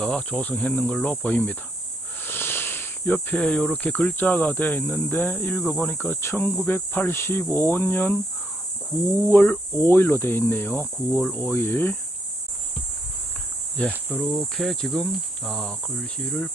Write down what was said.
조성했는 걸로 보입니다. 옆에 이렇게 글자가 되어 있는데 읽어보니까 1985년 9월 5일로 되어 있네요. 9월 5일. 예, 이렇게 지금 글씨를.